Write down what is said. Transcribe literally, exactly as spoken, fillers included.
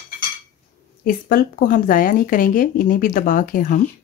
इस पल्प को हम ज़ाया नहीं करेंगे, इन्हें भी दबा के हम।